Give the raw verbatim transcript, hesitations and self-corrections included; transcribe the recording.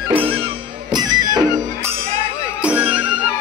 (no speech)